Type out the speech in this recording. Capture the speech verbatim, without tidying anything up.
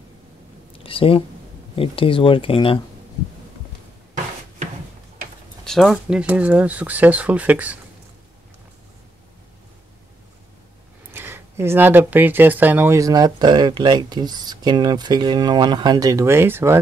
See, it is working now. So this is a successful fix. It's not the prettiest, I know it's not uh, like this can fix in one hundred ways, but